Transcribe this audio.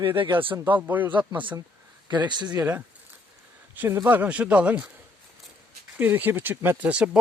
Seviyede gelsin, dal boyu uzatmasın gereksiz yere. Şimdi bakın şu dalın 1-2,5 metresi.